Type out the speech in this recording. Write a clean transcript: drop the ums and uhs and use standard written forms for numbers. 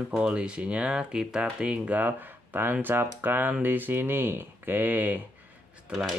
Polisinya kita tinggal tancapkan di sini. Oke, setelah